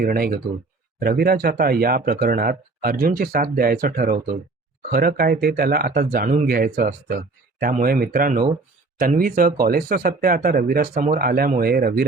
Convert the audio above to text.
निर्णय घेतो. रविराज आता या प्रकरणात अर्जुनची साथ द्यायचं ठरवतो. खरं काय ते त्याला आता जाणून घ्यायचं असतं. त्यामुळे मित्रांनो, तन्वीचं कॉलेजचं सत्य आता रविराज समोर आल्यामुळे रविराज.